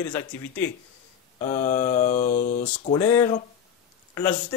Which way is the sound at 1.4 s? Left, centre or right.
Centre.